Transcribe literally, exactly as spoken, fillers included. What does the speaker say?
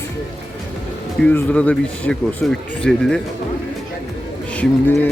yüz lirada bir içecek olsa üç yüz elli. Şimdi.